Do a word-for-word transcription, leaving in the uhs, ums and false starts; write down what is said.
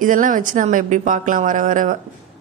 இதெல்லாம் வச்சு நம்ம எப்படி பார்க்கலாம் வர வர.